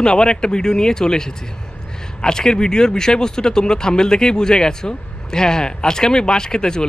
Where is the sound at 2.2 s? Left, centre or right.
Centre.